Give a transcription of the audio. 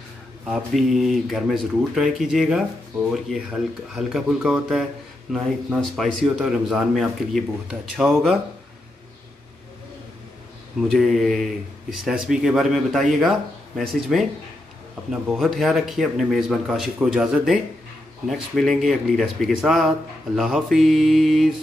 आप भी घर में ज़रूर ट्राई कीजिएगा। और ये हल्का फुल्का होता है, ना इतना स्पाइसी होता है। रमज़ान में आपके लिए बहुत अच्छा होगा। मुझे इस रेसिपी के बारे में बताइएगा मैसेज में। अपना बहुत ख्याल रखिए, अपने मेज़बान काशिफ को इजाज़त दें। नेक्स्ट मिलेंगे अगली रेसिपी के साथ। अल्लाह हाफिज़।